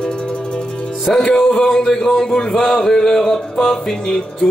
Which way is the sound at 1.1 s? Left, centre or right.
Centre.